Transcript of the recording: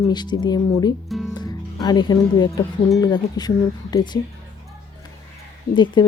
মিষ্টি দিয়ে মুড়ি। আর এখানে দু একটা ফুল দেখো কি সুন্দর ফুটেছে দেখতে।